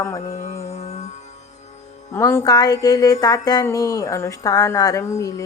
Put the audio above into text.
म्हणे. मग काय केले तात्यांनी, अनुष्ठान आरंभिले.